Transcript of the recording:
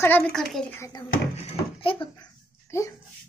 खड़ा भी करके दिखाता हूँ। अरे पापा।